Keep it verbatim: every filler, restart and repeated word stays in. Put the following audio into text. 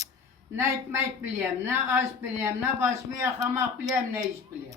Ne ekmek bileyim, ne aş bileyim, ne başımı yıkamak bileyim, ne iş bileyim.